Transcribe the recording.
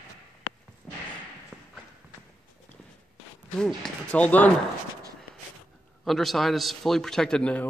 Ooh, it's all done. Underside is fully protected now.